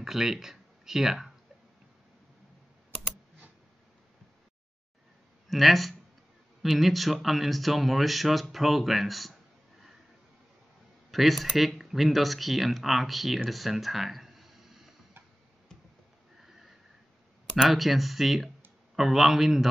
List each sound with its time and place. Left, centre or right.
0.0 s speech: centre
5.5 s speech: centre
11.1 s speech: centre
16.4 s sniff: centre
17.6 s speech: centre